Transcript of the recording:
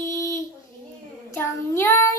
정령.